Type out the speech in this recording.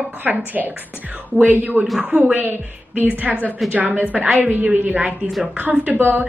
Context where you would wear these types of pajamas, but I really, really like these. They're comfortable.